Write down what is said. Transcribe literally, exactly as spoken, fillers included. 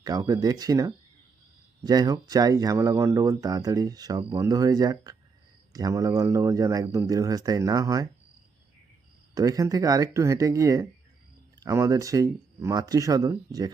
কাউকে দেখছি না। যাই হোক, চাই ঝামেলা গণ্ডগোল তাড়াতাড়ি সব বন্ধ হয়ে যাক, ঝামেলা গণ্ডগোল যেন একদম দীর্ঘস্থায়ী না হয়। তো এখান থেকে আরেকটু হেঁটে গিয়ে আমাদের সেই মাতৃসদন, যেখানে।